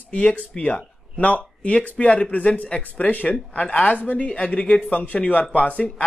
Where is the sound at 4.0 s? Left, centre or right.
Left.